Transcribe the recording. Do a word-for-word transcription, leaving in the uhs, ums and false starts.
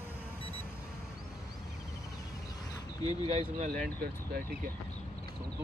ये भी गाइस अपना लैंड कर चुका है, ठीक है। तो।